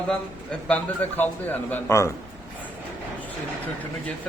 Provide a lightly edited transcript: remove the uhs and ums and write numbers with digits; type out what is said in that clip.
Hep bende de kaldı yani, ben şeyin kökünü getir.